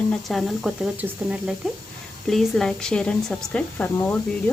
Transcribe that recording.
నా ఛానల్ కొత్తగా చూస్తున్నట్లయితే please like, share and subscribe for more video.